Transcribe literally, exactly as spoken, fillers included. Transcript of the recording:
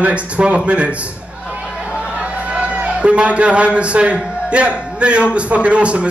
The next twelve minutes, we might go home and say, yeah, New York was fucking awesome.